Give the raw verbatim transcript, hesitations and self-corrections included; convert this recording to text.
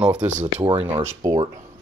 Know if this is a touring or a sport.